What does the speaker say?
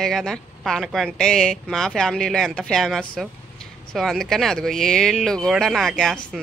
కదా పానకం అంటే మా ఫ్యామిలీలో ఎంత ఫేమస్. సో అందుకని అదిగో ఏళ్ళు కూడా నాకేస్తుంది.